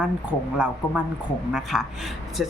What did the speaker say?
มั่นคงเราก็มั่นคงนะคะ